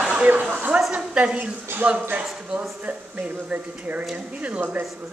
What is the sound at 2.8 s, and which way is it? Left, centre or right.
A woman's voice, right.